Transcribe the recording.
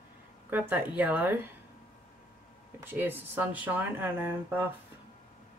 Grab that yellow, which is Sunshine, and then buff.